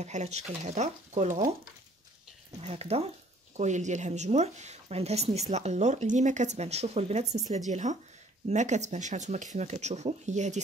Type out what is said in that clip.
بحال هذا الشكل هذا، col rond هكذا، col ديالها مجموع، وعندها سنيسله اللور اللي ما كتبان. شوفوا البنات السلسلة ديالها ما كتبانش، هانتوما كيف ما كتشوفوا هي هذه.